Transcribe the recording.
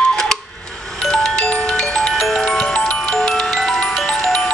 (no speech)